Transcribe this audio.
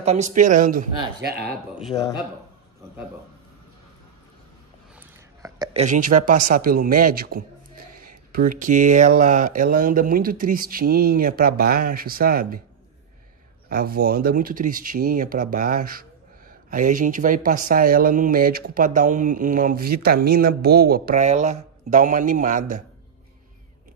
Tá me esperando. Ah, já? Ah, bom. Já. Então tá bom. Então tá bom. A gente vai passar pelo médico porque ela anda muito tristinha pra baixo, sabe? A avó anda muito tristinha pra baixo. Aí a gente vai passar ela num médico pra dar uma vitamina boa pra ela dar uma animada.